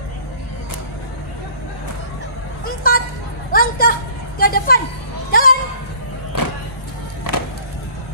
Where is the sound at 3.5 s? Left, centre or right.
Centre.